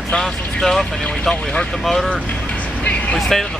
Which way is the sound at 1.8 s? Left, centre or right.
Centre.